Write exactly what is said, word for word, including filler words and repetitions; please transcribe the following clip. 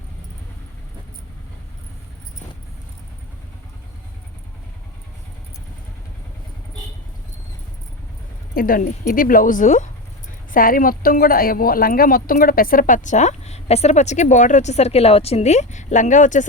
ఇదండి, ఇది బ్లౌజు. శారీ మొత్తం కూడా, ఏమో లంగా మొత్తం కూడా పెసరపచ్చ. పెసరపచ్చకి బార్డర్ వచ్చేసరికి ఇలా వచ్చింది. లంగా వచ్చేసరికి.